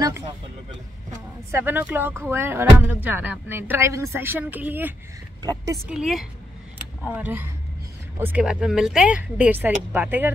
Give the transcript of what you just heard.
7 o'clock हुआ है और हम लोग जा रहे हैं अपने ड्राइविंग सेशन के लिए, प्रैक्टिस के लिए, और उसके बाद में मिलते हैं, ढेर सारी बातें करते।